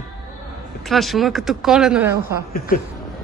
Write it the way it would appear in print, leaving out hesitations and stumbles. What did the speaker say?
Това ще му е като коледно елха.